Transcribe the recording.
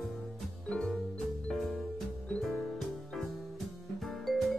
(no speech)